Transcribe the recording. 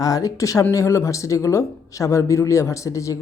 আর একটু সামনে হলো ভার্সিটিগুলো, সাভার বিরুলিয়া ভার্সিটি যেগুলো।